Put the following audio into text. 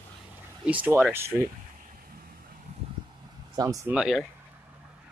East Water Street. Sounds familiar.